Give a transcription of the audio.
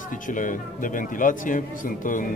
Sticile de ventilație sunt în